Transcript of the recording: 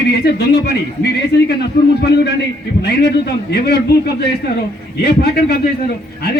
మీరు చేసే దొంగ పని, మీరు వేసేది ఇక్కడ నస్పూర్ మున్సిపాలిటీ చూడండి. ఇప్పుడు లైన్ చూద్దాం, ఎవరెవరు భూమి కబ్జా చేస్తున్నారు, ఏ పార్టీని కబ్జా చేస్తున్నారు. అదే.